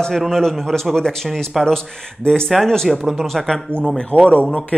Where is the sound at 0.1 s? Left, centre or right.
Centre.